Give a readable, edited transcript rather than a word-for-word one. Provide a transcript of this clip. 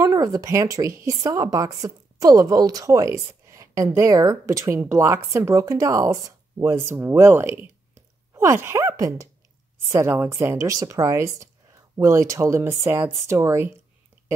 Corner of the pantry he saw a box full of old toys, and there, between blocks and broken dolls, was Willie. "What happened?" said Alexander, surprised. Willie told him a sad story.